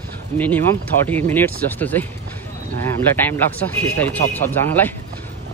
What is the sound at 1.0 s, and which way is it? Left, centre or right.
Speech, centre.